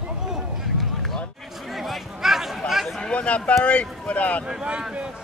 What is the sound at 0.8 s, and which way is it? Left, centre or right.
Run, centre.